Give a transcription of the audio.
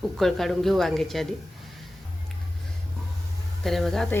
उकळ काढून घेऊ वांग्याच्या आधी. तर हे बघा आता.